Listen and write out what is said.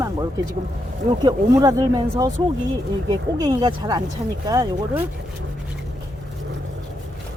거 이렇게 지금 이렇게 오므라들면서 속이 이게 꼬갱이가 잘 안 차니까 요거를.